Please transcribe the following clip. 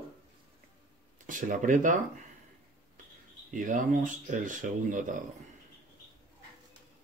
Se le aprieta y damos el segundo atado.